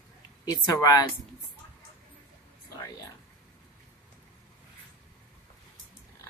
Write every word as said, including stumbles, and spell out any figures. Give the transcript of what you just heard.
It's Horizons. Sorry, yeah.